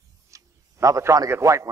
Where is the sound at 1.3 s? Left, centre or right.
Right.